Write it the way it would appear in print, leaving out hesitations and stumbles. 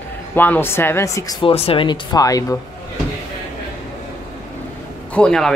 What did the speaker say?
107 64785. Konya.